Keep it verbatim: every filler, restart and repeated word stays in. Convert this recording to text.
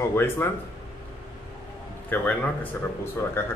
Wasteland. Qué bueno que se repuso la caja.